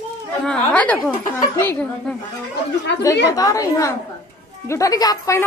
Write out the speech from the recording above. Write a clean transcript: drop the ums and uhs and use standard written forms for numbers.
हाँ है देखो, हाँ ठीक है, हाँ। बता रही। हाँ जुटा नहीं आप पहना।